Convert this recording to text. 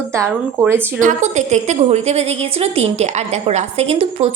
দারুণ করেছিল। ঠাকুর দেখতে দেখতে ঘড়িতে বেজে গিয়েছিল 3টে। আর দেখো রাস্তায় কিন্তু প্রচুর।